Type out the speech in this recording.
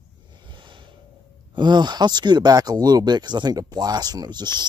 Well, I'll scoot it back a little bit because I think the blast from it was just